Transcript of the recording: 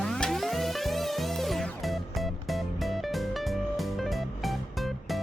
(no speech)